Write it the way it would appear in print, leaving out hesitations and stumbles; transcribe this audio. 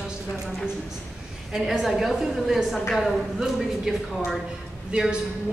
About my business. And as I go through the list, I've got a little bitty gift card. There's